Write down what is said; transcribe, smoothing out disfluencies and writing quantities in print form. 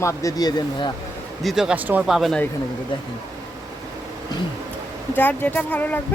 মাপ দিয়ে দিয়ে দেন ভাইয়া, দ্বিতীয় কাস্টমার পাবে না এখানে কিন্তু। দেখেন। যার যেটা ভালো লাগবে।